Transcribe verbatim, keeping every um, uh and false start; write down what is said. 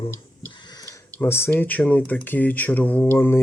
Насичений такий червоний.